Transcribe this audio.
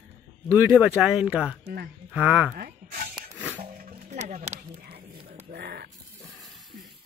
दुई ठे बचाए इनका। नहीं। हाँ। लगा बताई।